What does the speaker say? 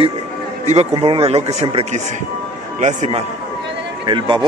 Iba a comprar un reloj que siempre quise. Lástima. El baboso.